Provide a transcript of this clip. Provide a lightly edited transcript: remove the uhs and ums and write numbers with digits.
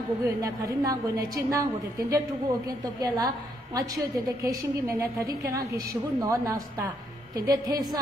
དགོས་ཀྱི་ཡོད་ན་ག་རེ་གནང་དགོས་ན་ཅིག་གནང་དགོས་རེད། དེ་འདྲའི་སྤྲུལ་སྐུ་ཨོ་རྒྱན་སྟོབས་རྒྱལ་ལགས་ང་ཆོས་དེ་འདྲ་གང་ཤེས་ཀྱི་མེད་ན་ད་རིང་ཁྱེད་རང་གིས་ཞེ་པོ་ནོར་གནང་སོང་། ད་དེ་འདྲའི་ཐེངས་སང་།